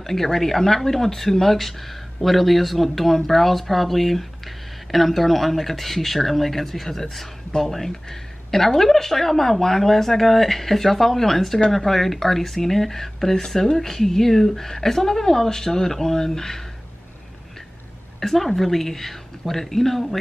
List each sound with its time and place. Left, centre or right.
0.0 s speech: centre
18.2 s speech: centre